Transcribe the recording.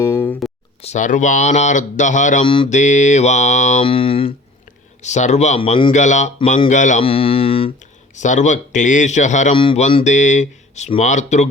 సర్వానర్ధహరం దేవాం సర్వమంగళ మంగళం సర్వక్లేశహరం వందే స్మాతృ.